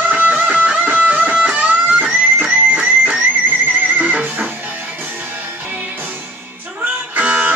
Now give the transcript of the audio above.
(no speech)